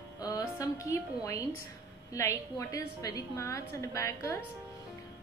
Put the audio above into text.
Some key points like what is Vedic Maths and Abacus,